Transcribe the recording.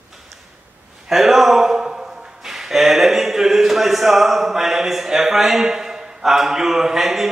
Hello, let me introduce myself. My name is Efrain. I'm your handyman.